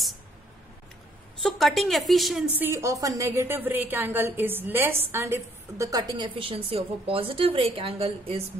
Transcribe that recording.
So cutting efficiency of a negative rake angle is less, and if the cutting efficiency of a positive rake angle is